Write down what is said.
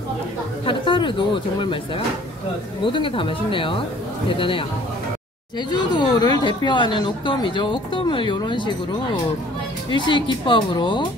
타르타르도 정말 맛있어요. 모든 게 다 맛있네요. 대단해요. 제주도를 대표하는 옥돔이죠. 옥돔을 이런 식으로 일식 기법으로.